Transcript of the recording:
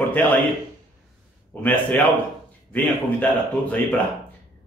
Portela aí, o mestre Aldo, venha convidar a todos aí para